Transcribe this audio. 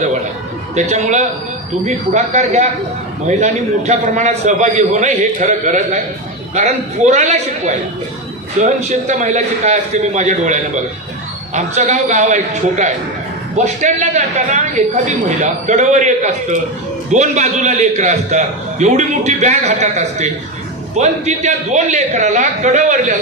जवळ आहे. त्याच्यामुळं तुम्ही पुढाकार घ्या. महिलांनी मोठ्या प्रमाणात सहभागी होणं हे खरं गरज आहे, कारण पोराला शिकवायला सहनशीलता महिलाची काय असते मी माझ्या डोळ्यानं बघत. आमचं गाव गाव आहे, छोटं आहे. बस स्टँडला जाताना एखादी महिला कडेवर एक असतं, दोन बाजूला लेकरं असतात, एवढी मोठी बॅग हातात असते, पण ती त्या दोन लेकराला कडेवरल्या.